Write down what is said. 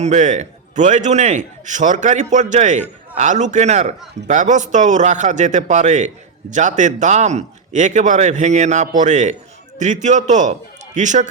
কমবে। প্রয়োজনে সরকারি পর্যায়ে আলু কেনার ব্যবস্থাও রাখা যেতে পারে, যাতে দাম একেবারে ভেঙে না পড়ে। তৃতীয়ত, কৃষক।